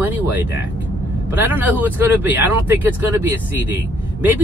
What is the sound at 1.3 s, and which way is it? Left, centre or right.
Speech, centre.